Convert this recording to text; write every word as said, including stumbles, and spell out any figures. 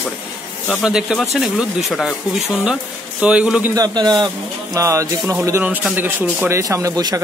করে। তো আপনারা দেখতে পাচ্ছেন এগুলো দুইশো টাকা, খুবই সুন্দর। তো এগুলো কিন্তু আপনারা যে কোনো হলুদের অনুষ্ঠান থেকে শুরু করে সামনে বৈশাখ।